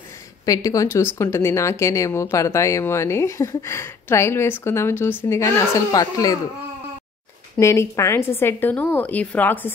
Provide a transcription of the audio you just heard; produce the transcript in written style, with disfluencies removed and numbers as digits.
పెట్టుకొని చూసుకుంటుంది, నాకేనేమో పడతాయేమో అని. ట్రయల్ వేసుకుందామని చూసింది కానీ అసలు పట్టలేదు. నేను ఈ ప్యాంట్స్ సెట్టును ఈ ఫ్రాక్స్.